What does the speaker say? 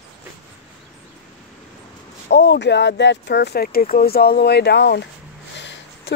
Oh god, that's perfect. It goes all the way down.